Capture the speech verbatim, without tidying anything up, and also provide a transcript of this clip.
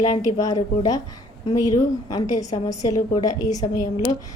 అలాంటి వారు కూడా మీరు అంటే సమస్యలు కూడా ఈ సమయంలో.